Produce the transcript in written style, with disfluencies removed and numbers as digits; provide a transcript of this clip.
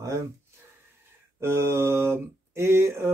E